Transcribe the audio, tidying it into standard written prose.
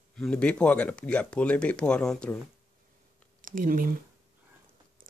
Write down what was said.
The big part, you got to pull that big part on through. Get me.